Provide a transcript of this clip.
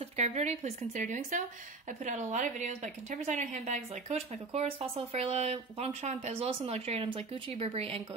Subscribed already, please consider doing so. I put out a lot of videos about contemporary designer handbags like Coach, Michael Kors, Fossil, Furla, Longchamp, as well as some luxury items like Gucci, Burberry, and